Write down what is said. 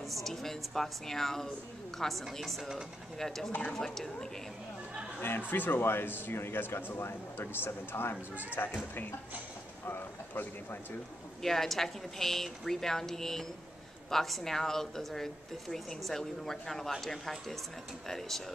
Defense, boxing out constantly, so I think that definitely reflected in the game. And free throw wise, you guys got to the line 37 times. Was attacking the paint part of the game plan too? Yeah, attacking the paint, rebounding, boxing out, those are the three things that we've been working on a lot during practice, and I think that it showed.